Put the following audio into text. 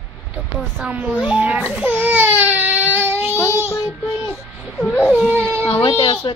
To go somewhere. Quiet, quiet, quiet. Oh, what else? What